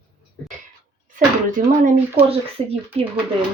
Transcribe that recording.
Все, друзі, в мене мій коржик сидів півгодини.